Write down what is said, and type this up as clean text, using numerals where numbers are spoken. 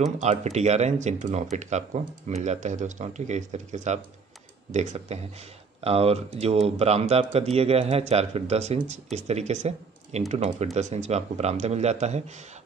Room 8 feet 11 inch into 9 feet का आपको मिल जाता है दोस्तों, ठीक है। इस तरीके से आप देख सकते हैं। और जो बरामदा आपका दिया गया है 4 फीट 10 इंच इस तरीके से into 9 feet 10 inch में आपको बरामदा मिल जाता है।